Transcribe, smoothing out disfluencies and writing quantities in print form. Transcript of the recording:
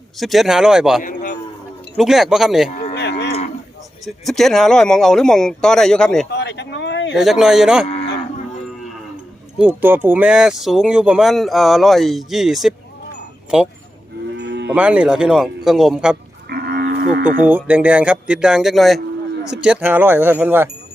17,500บ่ ลูกแรกบ่ครับนี่ 17,500มองเอาหรือมองต่อได้อยู่ครับนี่ ต่อได้จักน้อย เดี๋ยวจักหน่อยอยู่เนาะ ลูกตัวผู้แม่สูงอยู่ประมาณ126ประมาณนี้แหละพี่น้องเครื่องอมครับ ลูกตัวผู้แดงๆครับ ติดด่างจักหน่อย17,500ว่าท่านเพิ่นว่า